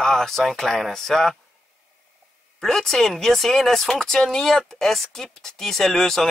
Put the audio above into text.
Da, so ein kleines, ja. Blödsinn, wir sehen, es funktioniert, es gibt diese Lösungen.